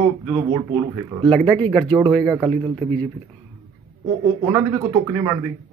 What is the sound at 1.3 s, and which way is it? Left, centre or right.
Speech, centre.